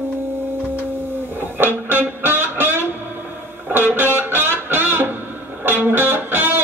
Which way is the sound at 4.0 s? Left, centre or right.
Right.